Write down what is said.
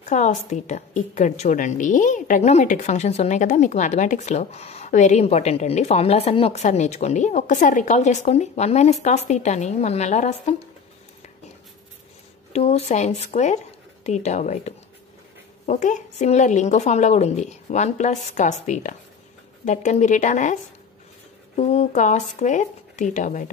Cos theta. ఇక్కడ చూడండి, trigonometric functions ఉన్నాయి కదా మీకు మ్యాథమెటిక్స్లో, వెరీ ఇంపార్టెంట్ అండి. ఫార్ములాస్ అన్నీ ఒకసారి నేర్చుకోండి, ఒక్కసారి రికాల్ చేసుకోండి. One minus cos తీటాని మనం ఎలా రాస్తాం? Two sine square theta by two. Okay, similarly ఇంకో ఫార్ములా కూడా ఉంది, one plus cos theta, that can be written as two cos square theta by two.